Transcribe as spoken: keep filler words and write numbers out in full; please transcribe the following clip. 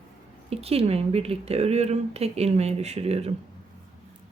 İki ilmeğimi birlikte örüyorum. Tek ilmeği düşürüyorum.